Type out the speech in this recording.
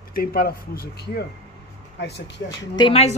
Tem parafuso aqui, ó. Ah, isso aqui acho que não Tem mais.